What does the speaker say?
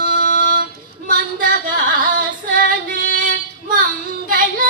ಮಂದಹಾಸನೆ ಮಂಗಳ.